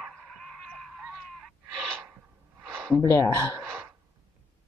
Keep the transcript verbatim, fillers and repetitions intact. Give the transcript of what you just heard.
Бля.